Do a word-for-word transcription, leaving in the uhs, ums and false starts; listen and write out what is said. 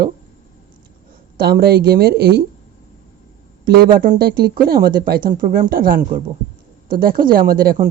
তো আমরা এই গেমের এই প্লে বাটনটায় ক্লিক করে আমাদের পাইথন প্রোগ্রামটা রান করব। তো দেখো যে আমাদের এখন।